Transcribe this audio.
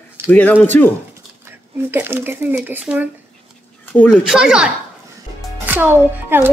We get that one too. I'm definitely this one. Oh, look, Charizard. So.